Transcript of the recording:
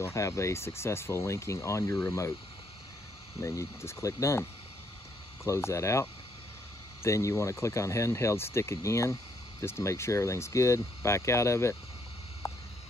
You'll have a successful linking on your remote. And then you can just click done. Close that out. Then you want to click on handheld stick again, just to make sure everything's good. Back out of it.